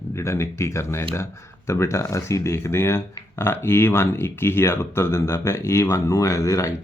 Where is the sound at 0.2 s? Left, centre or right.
Left.